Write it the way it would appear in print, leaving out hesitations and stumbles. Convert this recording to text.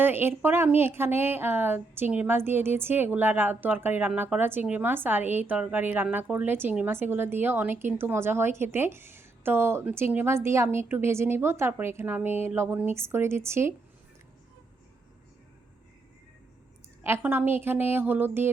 এরপরে আমি এখানে চিংড়ি মাছ দিয়ে দিয়েছি। এগুলা তরকারি রান্না করা চিংড়ি মাছ। আর এই তরকারি রান্না করলে চিংড়ি মাছ এগুলো দিয়ে অনেক কিন্তু মজা হয় খেতে। তো চিংড়ি মাছ দিয়ে আমি একটু ভেজে নিব। তারপর এখানে আমি লবণ মিক্স করে দিচ্ছি। এখন আমি এখানে হলুদ দিয়ে